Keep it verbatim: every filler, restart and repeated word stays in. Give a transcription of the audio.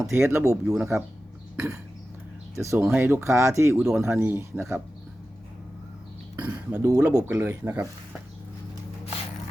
Test ระบบอยู่นะครับ จะส่งให้ลูกค้าที่อุดรธานีนะครับ มาดูระบบกันเลยนะครับ